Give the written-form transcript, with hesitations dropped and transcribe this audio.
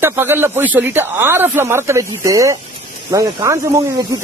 பகல்ல போய் சொல்லிட்டு RFல மரத்தை வெட்டிட்டு நாங்க காஞ்ச மூங்கி வெட்டிட்டு.